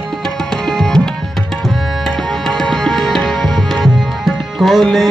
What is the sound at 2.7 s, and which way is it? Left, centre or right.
Music, centre.